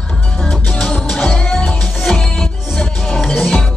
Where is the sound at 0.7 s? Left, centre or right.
Centre.